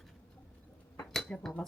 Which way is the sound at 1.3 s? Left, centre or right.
Centre.